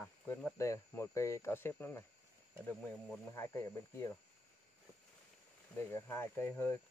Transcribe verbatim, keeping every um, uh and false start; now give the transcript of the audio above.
À, quên mất đây là một cây cáo xếp nữa này, được mười một, mười hai cây ở bên kia rồi. Đây là hai cây hơi.